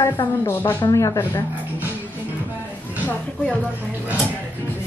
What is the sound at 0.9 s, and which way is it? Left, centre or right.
Speech, left.